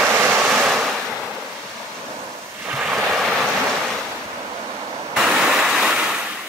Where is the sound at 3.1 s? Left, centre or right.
Centre.